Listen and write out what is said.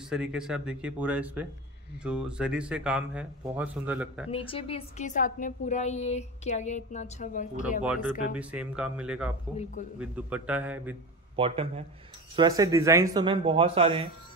इस तरीके से आप देखिए पूरा इस पे जो जरी से काम है बहुत सुंदर लगता है। नीचे भी इसके साथ में पूरा ये किया गया, इतना अच्छा वर्क किया हुआ है पूरा बॉर्डर पे इसका। भी सेम काम मिलेगा आपको, बिल्कुल। विद दुपट्टा है, विद बॉटम है। सो ऐसे डिजाइन तो मैम बहुत सारे हैं।